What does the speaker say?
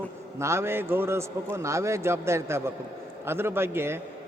ನಾವೇ ಗೌರವಿಸ್ಬೇಕು, ನಾವೇ ಜವಾಬ್ದಾರಿ ತಗೋಬೇಕು. ಅದ್ರ ಬಗ್ಗೆ.